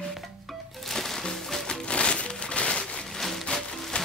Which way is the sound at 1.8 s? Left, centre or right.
Left.